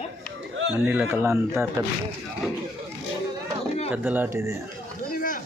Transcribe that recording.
మండీల కల్లా అంతా పెద్ద పెద్ద లాట్ ఇది.